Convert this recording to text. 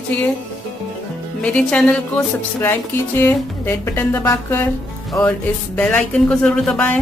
मेरे चैनल को सब्सक्राइब कीजिए रेड बटन दबाकर और इस बेल आइकन को जरूर दबाएं।